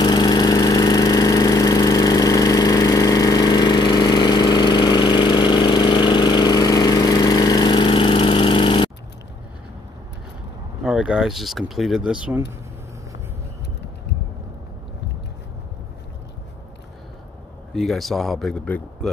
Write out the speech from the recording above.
All right, guys, just completed this one. You guys saw how big the